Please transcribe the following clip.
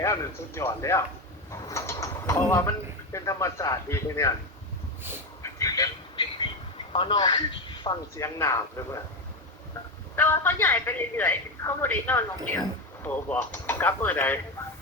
วนั่นสุดยอดแล้ว เพราะว่ามันเป็นธรรมศาสตร์ดีที่เนี่ย เอานอนฟังเสียงน้ำเลยเมื่อ แต่ว่าเขาใหญ่ไปเรื่อยๆเขาบ่ได้นอนหม้องเดียว โอ้บอกกลับเมื่อใด